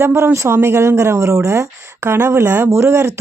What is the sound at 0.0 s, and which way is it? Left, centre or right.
Speech, right.